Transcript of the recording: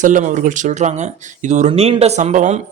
அவர்கள் சொல்கிறாங்க, இது ஒரு நீண்ட சம்பவம்.